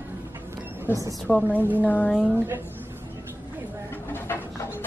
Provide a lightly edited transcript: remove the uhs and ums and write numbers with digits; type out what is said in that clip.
This is $12.99.